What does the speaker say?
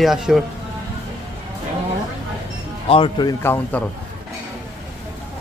Yeah, sure. Order in counter.